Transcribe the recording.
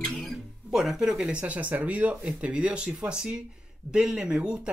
Bueno, espero que les haya servido este video. Si fue así, denle me gusta.